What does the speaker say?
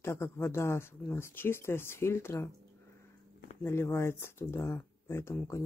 Так как вода у нас чистая, с фильтра наливается туда, поэтому, конечно,